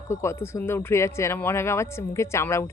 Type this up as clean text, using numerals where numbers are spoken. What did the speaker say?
কত সুন্দর উঠে যাচ্ছে, যেন মনে হবে আমার মুখের চামড়া উঠে।